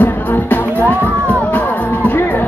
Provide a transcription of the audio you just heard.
Yeah.